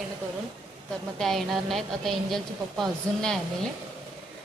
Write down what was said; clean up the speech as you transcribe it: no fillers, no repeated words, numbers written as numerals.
करून, तर मग त्या येणार नाहीत. आता एंजलचे पप्पा अजून नाही आलेले.